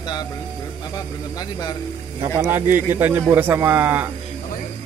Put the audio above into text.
Kita berendam tadi, Bar. Kapan lagi kita nyebur sama